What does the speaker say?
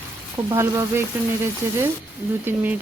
খুব ভালোভাবে একটু নেড়ে চেড়ে 2-3 মিনিট।